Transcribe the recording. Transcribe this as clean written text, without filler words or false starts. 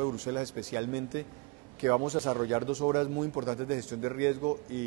De Bruselas especialmente, que vamos a desarrollar dos obras muy importantes de gestión de riesgo y